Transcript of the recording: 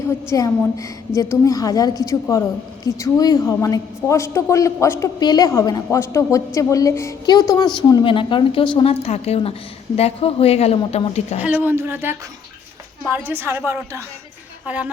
হচ্ছে এমন যে তুমি হাজার কিছু করো, কিছুই মানে কষ্ট করলে, কষ্ট পেলে হবে না, কষ্ট হচ্ছে বললে কেউ তোমার শুনবে না, কারণ কেউ শোনার থাকেও না। দেখো হয়ে গেল মোটামুটি কাজ। হ্যালো বন্ধুরা, দেখো বাজে 12:30 আর রান্না।